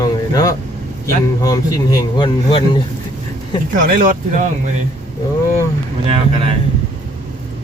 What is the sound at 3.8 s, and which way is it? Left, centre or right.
Speech, right.